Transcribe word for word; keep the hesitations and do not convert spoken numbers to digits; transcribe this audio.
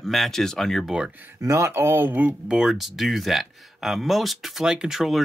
matches on your board. Not all Whoop boards do that. Uh, most flight controllers